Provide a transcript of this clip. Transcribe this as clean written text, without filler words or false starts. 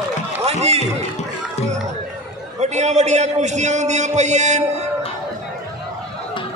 ہاں جی، وڈیاں وڈیاں کشتیاں ہوندیاں پئیاں۔